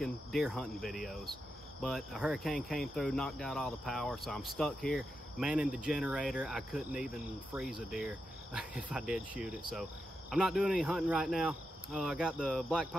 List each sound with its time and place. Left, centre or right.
0.0 s cricket: centre